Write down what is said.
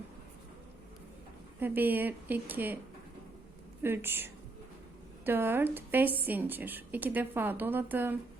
Ve 1, 2, 3, 4, 5 zincir. 2 defa doladım.